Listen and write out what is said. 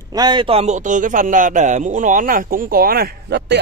Ngay toàn bộ từ cái phần để mũ nón này cũng có này, rất tiện.